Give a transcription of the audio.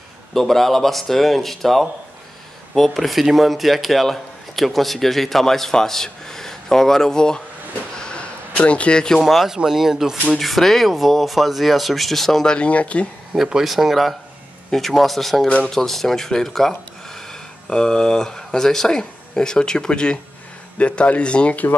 Dobrar ela bastante e tal. Vou preferir manter aquela que eu consegui ajeitar mais fácil. Então agora eu vou tranquei aqui o máximo a linha do fluido de freio, vou fazer a substituição da linha aqui, depois sangrar. A gente mostra sangrando todo o sistema de freio do carro. Mas é isso aí. Esse é o tipo de detalhezinho que vai.